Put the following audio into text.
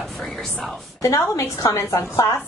For yourself. The novel makes comments on class,